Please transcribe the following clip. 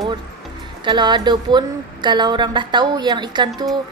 Kalau ada pun, kalau orang dah tahu yang ikan tu.